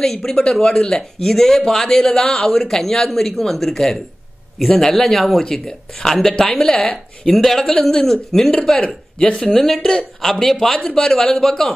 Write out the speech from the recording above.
இப்படிப்பட்ட ரோடு இல்லை. இதே பாதையில தான் அவர் கன்னியாகுமரிக்கும் வந்திருக்காரு. இதை நல்லா ஞாபகம் வச்சுக்க. அந்த டைம்ல இந்த இடத்துல இருந்து நின்றுப்பாரு. ஜஸ்ட் நின்றுட்டு அப்படியே பார்த்துருப்பாரு வலது பக்கம்.